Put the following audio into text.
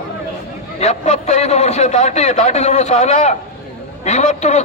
75 ವರ್ಷ ದಾಟಿದ್ರು ಸಹ ಇವತ್ತು.